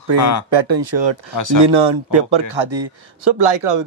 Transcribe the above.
Print, pattern shirt, linen, paper, khadi, सब Lycra.